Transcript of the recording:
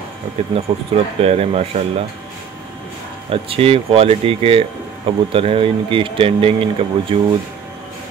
और कितना खूबसूरत पैर है माशाअल्लाह। अच्छी क्वालिटी के कबूतर हैं, इनकी स्टैंडिंग, इनका वजूद।